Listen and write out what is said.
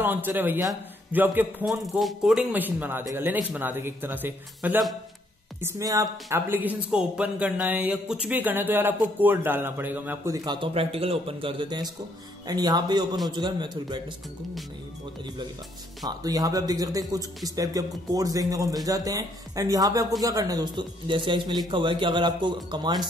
Launcher है भैया जो आपके फोन को कोडिंग मशीन बना देगा, लिनक्स बना देगा एक तरह से। मतलब इसमें आप एप्लीकेशंस को ओपन करना है या कुछ भी करना है तो यार आपको कोड डालना पड़ेगा। मैं आपको दिखाता हूँ प्रैक्टिकल, ओपन कर देते हैं इसको एंड यहाँ पे ओपन हो चुका है। मैं थोड़ी ब्राइटनेस कम करूँ, नहीं बहुत अजीब लगेगा। हाँ, तो यहाँ पे आप देख सकते हैं कुछ इस टाइप के आपको कोड्स देखने को मिल जाते हैं। एंड यहाँ पे आपको क्या करना है दोस्तों, जैसे इसमें लिखा हुआ है कि अगर आपको कमांड्स